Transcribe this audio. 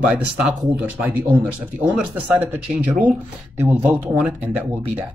By the stockholders, by the owners. If the owners decided to change a rule, they will vote on it, and that will be that.